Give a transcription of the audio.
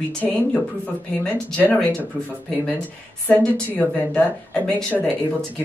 Retain your proof of payment, generate a proof of payment, send it to your vendor, and make sure they're able to give.